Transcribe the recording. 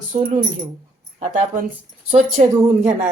सोलून घेऊ. आता आपण स्वच्छ धुवून घेणार.